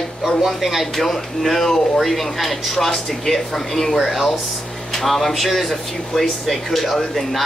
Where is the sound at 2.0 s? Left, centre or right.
Centre.